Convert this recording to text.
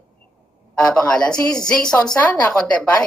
Pangalan. Si Jay Sonza, na contempt ba?